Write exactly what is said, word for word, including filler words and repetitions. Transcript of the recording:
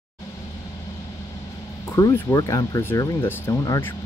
Crews work on preserving the stone arch.